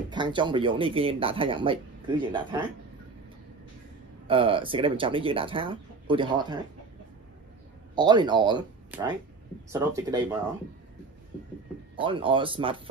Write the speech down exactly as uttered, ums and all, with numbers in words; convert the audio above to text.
ខាងចុងប្រយោគនេះគឺយើងដាក់ថាយ៉ាងម៉េចគឺយើងដាក់ថាអឺសេចក្តីបញ្ចប់នេះយើងដាក់ថាឧទាហរណ៍ថា all in all, right? សរុបសេចក្តីមក all in all, smart.